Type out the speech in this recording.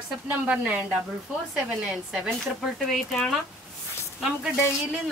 WhatsApp number 9447972228 ആണ്. നമുക്ക് daily.